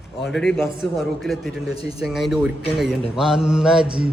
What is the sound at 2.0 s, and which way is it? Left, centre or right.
A man's voice, centre.